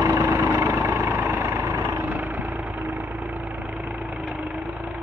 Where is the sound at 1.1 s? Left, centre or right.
Right.